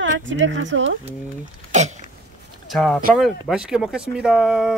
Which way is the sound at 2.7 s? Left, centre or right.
Centre.